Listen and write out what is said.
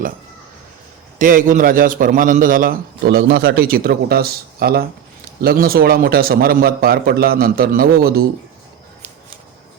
ते ऐकून राजास परमानंद झाला. तो लग्नासाठी चित्रकूटास आला. लग्न सोहळा मोठ्या समारंभात पार पडला. नंतर नववधू.